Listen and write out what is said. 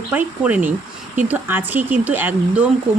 পাই করে নিই, কিন্তু আজকে কিন্তু একদম।